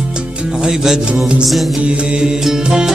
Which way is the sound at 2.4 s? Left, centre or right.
Centre.